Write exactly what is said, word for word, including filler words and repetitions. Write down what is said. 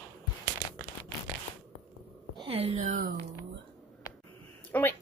Hello. Oh my.